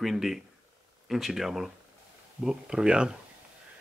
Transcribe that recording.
Quindi incidiamolo. Boh, proviamo.